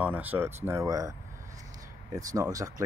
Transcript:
so it's no, it's not exactly